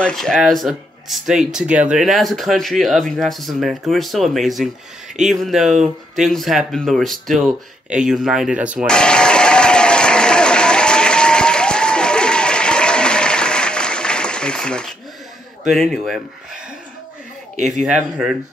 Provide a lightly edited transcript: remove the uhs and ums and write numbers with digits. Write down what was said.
Much as a state together and as a country of the United States of America, we're so amazing. Even though things happen, but we're still a united as one. Thanks so much. But anyway, if you haven't heard,